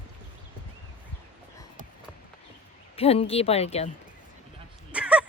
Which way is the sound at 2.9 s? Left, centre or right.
Centre.